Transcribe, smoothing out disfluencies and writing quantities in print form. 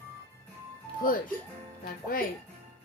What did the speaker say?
Push. That's great.